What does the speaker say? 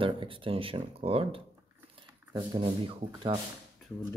Extension cord that's gonna be hooked up to